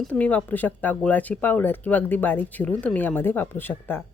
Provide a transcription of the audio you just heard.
तुम्ही वापरू शकता, गुळाची पावडर किंवा अगदी बारीक चिरून तुम्ही यामध्ये वापरू शकता.